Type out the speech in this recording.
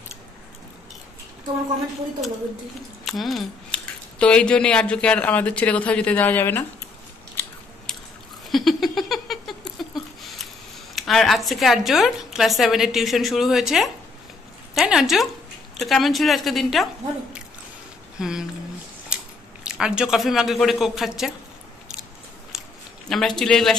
তোমার কমেন্ট পড়ি তো দেখি। তো এই জন্যই আর্যকে আর আমাদের ছেড়ে কোথাও যেতে দেওয়া যাবে না। আর আজ থেকে আর্যর ক্লাস 7-এর টিউশন শুরু হয়েছে, তাই না আর্য? তো কেমন ছিল আজকের দিনটা? ভালো। আর্য কফি মাগে করে কোক খাচ্ছে, আমরা স্টিলের গ্লাস।